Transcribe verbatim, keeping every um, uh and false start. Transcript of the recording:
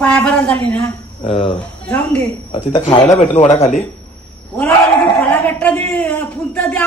पाया भरा झाली ना. अं, जाऊन घे. तिथं खायला भेटेल वडा खाली. वडा फला भेटता ते पुंता ते.